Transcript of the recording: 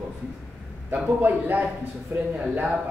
Tampoco hay la esquizofrenia, la